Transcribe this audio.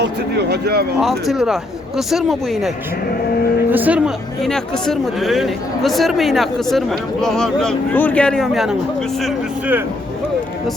6 diyor Hacı abi. 6 lira. Kısır mı bu inek? Kısır mı? İnek kısır mı diyor inek. Kısır mı inek, kısır mı? Benim kulaklar biraz büyük. Dur geliyorum yanına. Kısır kısır.